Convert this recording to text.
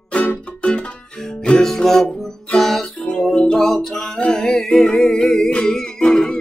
His love will last for all time.